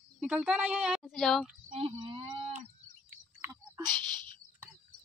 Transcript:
निकलता नहीं है यार। जाओ।